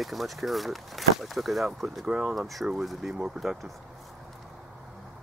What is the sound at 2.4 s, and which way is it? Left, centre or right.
Speech, centre.